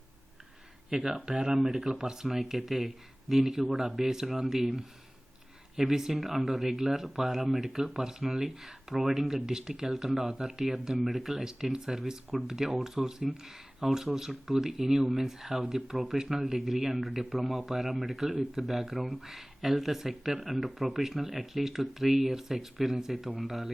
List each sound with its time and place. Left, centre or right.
0.9 s speech: centre